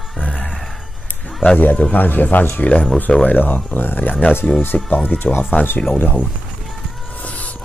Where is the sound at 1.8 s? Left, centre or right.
Left.